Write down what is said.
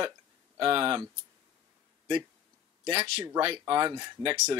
They actually write on next to the